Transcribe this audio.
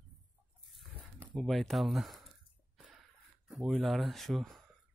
Bu baytalni bo'ylari shu.